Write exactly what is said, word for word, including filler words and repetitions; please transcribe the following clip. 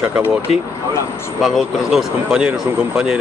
Acabou aquí. Van outros dous compañeiros, un compañeiro.